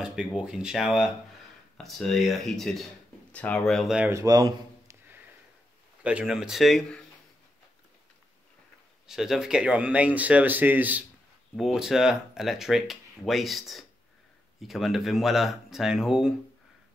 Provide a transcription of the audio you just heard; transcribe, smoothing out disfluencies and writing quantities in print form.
Nice big walk-in shower. That's a heated towel rail there as well. Bedroom number 2. So don't forget you're on main services, water, electric, waste. You come under Viñuela Town Hall.